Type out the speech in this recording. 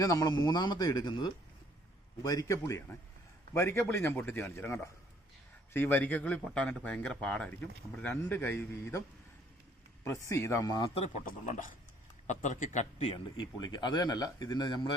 പിന്നെ നമ്മൾ മൂന്നാമത്തെ എടുക്കുന്നത് വരിക്കപ്പുളിയാണ്. വരിക്കപ്പുളി ഞാൻ പൊട്ടിച്ച് കാണിച്ചു തരാം കേട്ടോ. പക്ഷേ ഈ വരിക്കപ്പുളി പൊട്ടാനായിട്ട് ഭയങ്കര പാടായിരിക്കും. നമ്മൾ രണ്ട് കൈ വീതം പ്രസ് ചെയ്താൽ മാത്രമേ പൊട്ടത്തുള്ളൂ കേട്ടോ. അത്രയ്ക്ക് കട്ടിയുണ്ട് ഈ പുളിക്ക്. അത് തന്നെയല്ല, ഇതിന്റെ നമ്മൾ